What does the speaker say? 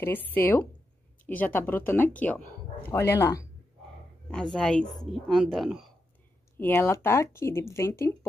Cresceu e já tá brotando aqui, ó. Olha lá, as raízes andando. E ela tá aqui, de vento em